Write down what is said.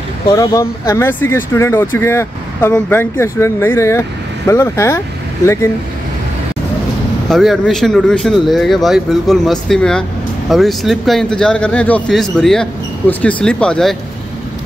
और अब हम MSc के स्टूडेंट हो चुके हैं, अब हम बैंक के स्टूडेंट नहीं रहे हैं, मतलब हैं लेकिन अभी एडमिशन ले गए भाई, बिल्कुल मस्ती में है। अभी स्लिप का इंतज़ार कर रहे हैं, जो फीस भरी है उसकी स्लिप आ जाए।